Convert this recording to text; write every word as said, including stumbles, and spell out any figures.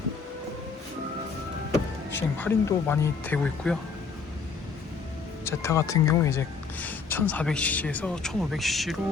지금 할인도 많이 되고 있고요. 제타 같은 경우 이제 천사백 씨씨에서 천오백 씨씨로.